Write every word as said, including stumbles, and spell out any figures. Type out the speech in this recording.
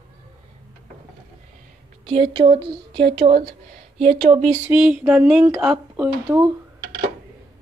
ये चौ ये चौ ये चौबीसवीं रनिंग अप उर्दू।